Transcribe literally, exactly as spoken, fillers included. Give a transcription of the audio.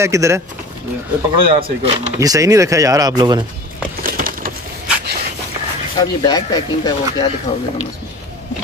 किधर है? ये पकड़ो यार, सही करो। ये सही नहीं रखा यार आप लोगों ने। अब ये बैग पैकिंग का वो क्या दिखाओगे तुम उसमें?